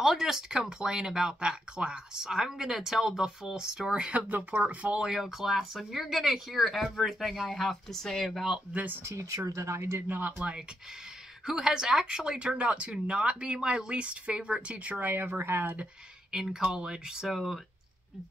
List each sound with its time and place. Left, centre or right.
0.0 s speech: centre
4.3 s speech: right
4.6 s speech: right
5.1 s speech: centre
10.0 s speech: right
11.4 s speech: centre
12.5 s speech: right
15.0 s speech: right
15.6 s speech: right
16.3 s speech: centre
17.3 s speech: centre